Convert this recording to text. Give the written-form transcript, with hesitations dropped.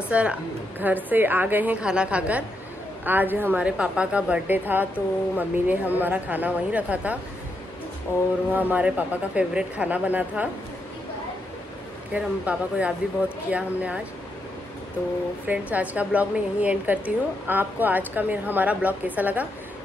Sir घर से आ गए हैं खाना खाकर। आज हमारे पापा का बर्थडे था तो मम्मी ने हमारा खाना वहीं रखा था और वहाँ हमारे पापा का फेवरेट खाना बना था। फिर हम पापा को याद भी बहुत किया हमने आज। तो फ्रेंड्स आज का ब्लॉग मैं यहीं एंड करती हूँ। आपको आज का मेरा हमारा ब्लॉग कैसा लगा?